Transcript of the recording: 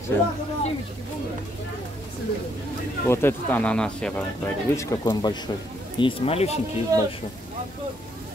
Цену. Вот этот ананас я вам говорю. Видите, какой он большой. Есть малюсенький, есть большой.